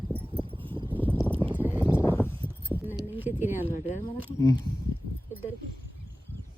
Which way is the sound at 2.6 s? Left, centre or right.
Centre.